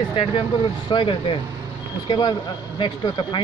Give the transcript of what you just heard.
Stand पे हमको destroy करते हैं, उसके बाद नेक्स्ट होता है।